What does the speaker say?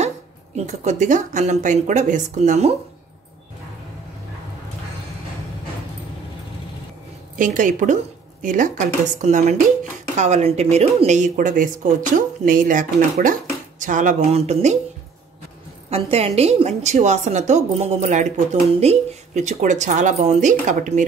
ఇంకా కొద్దిగా అన్నం పైన కూడా వేసుకుందాము. ఇంకా ఇప్పుడు ఇలా కలిపేసుకుందామండి. కావాలంటే మీరు నెయ్యి కూడా వేసుకోవచ్చు, నెయ్యి లేకున్నా కూడా చాలా బాగుంటుంది. అంతే అండి, మంచి వాసనతో గుమగుమలాడిపోతూ ఉంది, రుచి కూడా చాలా బాగుంది. కాబట్టి మీరు